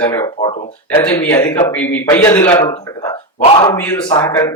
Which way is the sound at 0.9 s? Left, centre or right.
Centre.